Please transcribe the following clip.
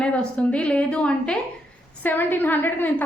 అనేది వస్తుంది. లేదు అంటే 1700కి నేను.